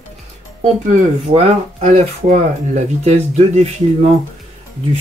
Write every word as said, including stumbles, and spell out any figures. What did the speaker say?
On peut voir à la fois la vitesse de défilement du